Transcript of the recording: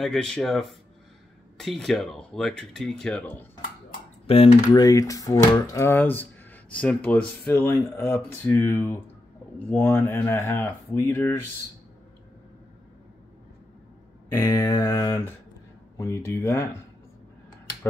Megachef tea kettle, electric tea kettle. Been great for us. Simple as filling up to 1.5 liters. And when you do that,